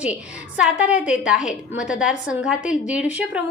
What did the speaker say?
साताऱ्यात येत आहेत. मतदारसंघातील 150 प्रमुख.